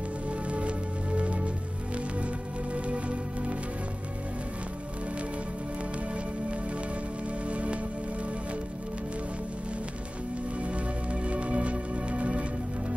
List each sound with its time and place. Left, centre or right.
0.5 s music: right
2.7 s music: right
7.4 s music: right
11.2 s music: right